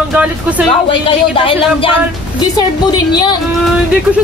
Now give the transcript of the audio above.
Ang galit ko sa'yo. Away kayo dahil lang dyan. Deserve mo din yan. Hindi ko siya.